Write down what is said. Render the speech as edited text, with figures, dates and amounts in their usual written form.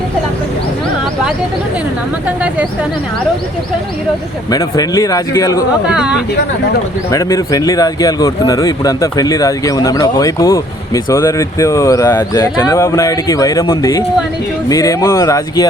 బాధ్యతలు అప్పగించిన ఆ బాధ్యతలు నేను నమ్మకంగా చేస్తానని ఆ రోజు చెప్పాను, ఈ రోజు చెప్పాను. మేడం, ఫ్రెండ్లీ రాజకీయాలు, మేడం, మీరు ఫ్రెండ్లీ రాజకీయాలు కోరుతున్నారు. ఇప్పుడు అంతా ఫ్రెండ్లీ రాజకీయం ఉందా మేడం? ఒకవైపు మీ సోదరుడితో చంద్రబాబు నాయుడికి వైరం ఉంది, మీరేమో రాజకీయాలు.